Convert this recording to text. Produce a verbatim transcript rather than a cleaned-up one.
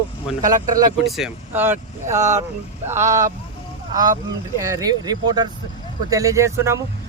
కలెక్టర్లకు, ఆ, ఆ, ఆ, రి- రిపోర్టర్స్ తెలియజేస్తున్నాము.